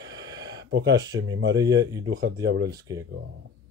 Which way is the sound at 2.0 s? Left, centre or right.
Right.